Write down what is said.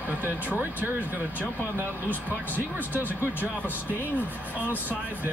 But then Troy Terry's going to jump on that loose puck. Zegras does a good job of staying onside there.